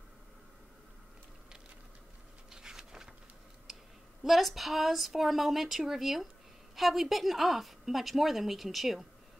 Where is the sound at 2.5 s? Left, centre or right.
Centre.